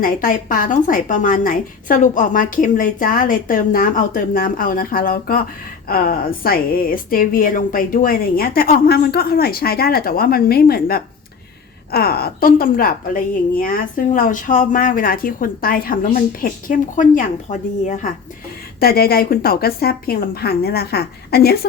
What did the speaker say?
ไหนไตปลาต้องใส่ประมาณไหน สรุปออกมาเค็มเลยจ้าเลยเติมน้ำเอาเติมน้ำเอานะคะแล้วก็ ใส่สเตเวียลงไปด้วยอะไรอย่างเงี้ยแต่ออกมามันก็อร่อยใช้ได้แหละแต่ว่ามันไม่เหมือนแบบ ต้นตำรับอะไรอย่างเงี้ยซึ่งเราชอบมากเวลาที่คนใต้ทำแล้วมันเผ็ดเข้มข้นอย่างพอดีอะค่ะ แต่ใดๆคุณเต่าก็แซ่บเพียงลำพังนี่แหละค่ะ อันนี้